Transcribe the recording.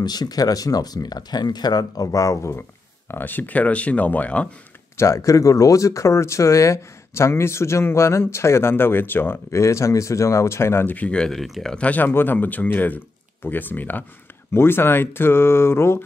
10캐럿이 넘습니다. 10 carat above, 10캐럿이 넘어요. 자, 그리고 rose quartz의 장미 수정과는 차이가 난다고 했죠. 왜 장미 수정하고 차이 나는지 비교해 드릴게요. 다시 한번 정리해 보겠습니다. Moissanite로.